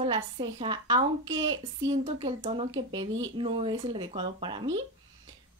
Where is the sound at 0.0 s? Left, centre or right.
Centre.